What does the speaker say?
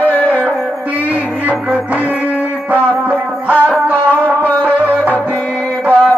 दीख दी बात। हाँ, काऊ परे दी बात।